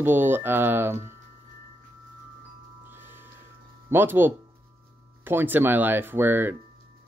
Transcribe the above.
Multiple points in my life where